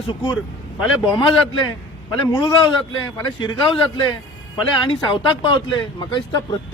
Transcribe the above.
सुकूर, फाल्यां भोमा जातलें, फाल्यां मुळगांव जातलें, फाल्यां शिरगांव जातलें, फाल्यां आनी सावथाक पावतले. म्हाका दिसता प्रत्येक.